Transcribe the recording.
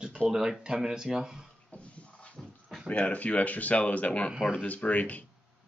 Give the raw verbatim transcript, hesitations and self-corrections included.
Just pulled it like ten minutes ago. We had a few extra cellos that weren't part of this break.